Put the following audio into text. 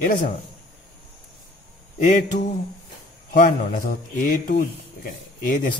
එලෙසම A2 හොයන්න ඕන. නැතොත් A2 ඒ කියන්නේ A.